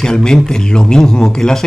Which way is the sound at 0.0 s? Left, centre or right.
Centre.